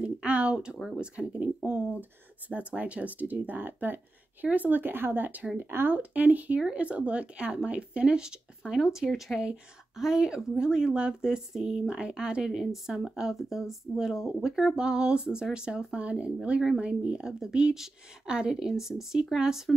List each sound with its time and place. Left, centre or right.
0.0 s a sound: right
0.8 s speech: centre
1.1 s speech: right